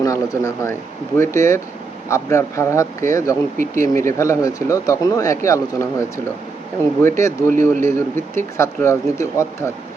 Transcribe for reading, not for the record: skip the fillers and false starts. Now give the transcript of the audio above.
আলোচনা হয়। বুয়েটের আবরার ফারহাদকে যখন পিটিয়ে মেরে ফেলা হয়েছিল তখনও একই আলোচনা হয়েছিল। এবং বুয়েটে দলীয় লেজুর ভিত্তিক ছাত্র রাজনীতি অর্থাৎ।